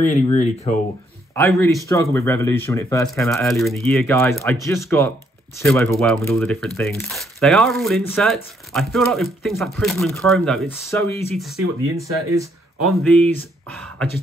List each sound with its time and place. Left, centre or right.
0.0 s speech: left
1.3 s speech: centre
12.0 s speech: centre
12.8 s speech: centre